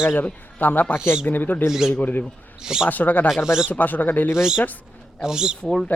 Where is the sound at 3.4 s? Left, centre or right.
Centre.